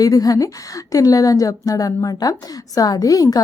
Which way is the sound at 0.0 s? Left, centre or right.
Left.